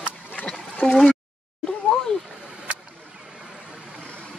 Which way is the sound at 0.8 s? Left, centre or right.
Centre.